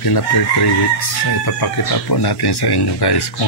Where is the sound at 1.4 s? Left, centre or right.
Left.